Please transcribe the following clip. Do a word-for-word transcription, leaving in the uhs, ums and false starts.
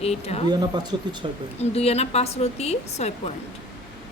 এইটা দুই আনা পাঁচ রতি ছয় পয়েন্ট। দুই আনা পাঁচ রতি ছয় পয়েন্ট।